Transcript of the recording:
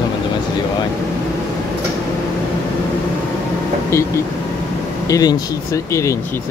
Teman-teman CDY 107次，107次。